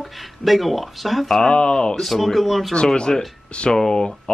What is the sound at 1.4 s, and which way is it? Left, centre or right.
Speech, left.